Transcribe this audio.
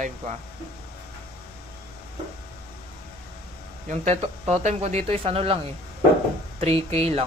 Ko ah. Yung totem ko dito is ano lang eh, 3K lang.